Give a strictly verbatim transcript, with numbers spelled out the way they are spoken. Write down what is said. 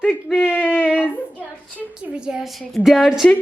Biz. Gerçek gibi gerçek. Gerçek.